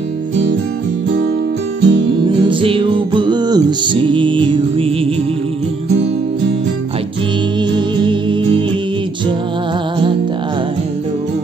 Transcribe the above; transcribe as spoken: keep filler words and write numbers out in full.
Ziu bu si ri agi.